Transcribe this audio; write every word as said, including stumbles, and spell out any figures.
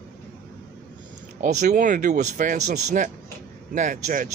All she wanted to do was fan some snap Snapchat.